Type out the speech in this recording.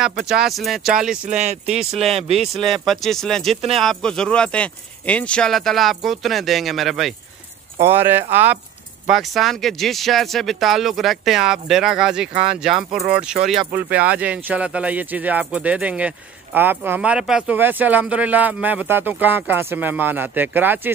आप 50 लें, 40 लें, 30 लें, 20 लें, 25 लें, जितने आपको ज़रूरत है इंशाअल्लाह ताला आपको उतने देंगे मेरे भाई। और आप पाकिस्तान के जिस शहर से भी ताल्लुक़ रखते हैं, आप डेरा गाजी खान, जामपुर रोड, शौरिया पुल पे आ जाए, इंशाअल्लाह ताला ये चीज़ें आपको दे देंगे। आप हमारे पास तो वैसे अल्हम्दुलिल्लाह मैं बताता हूँ कहाँ कहाँ से मेहमान आते हैं। कराची।